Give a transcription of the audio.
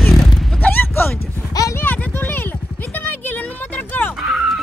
Kari konja. Elia, tetulila. Vita magila nu matra kro.